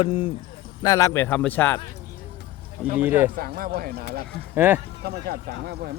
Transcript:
น่ารักแบบธรรมชาติอีดีเด้ สั่งมาบ่ให้น่ารัก เอ๊ะ ธรรมชาติสั่งมาบ่ให้